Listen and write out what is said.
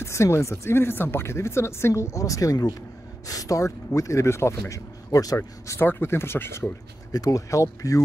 It's a single instance, even if it's on bucket, if it's in a single autoscaling group, start with AWS CloudFormation, or sorry, start with infrastructure as code. It will help you.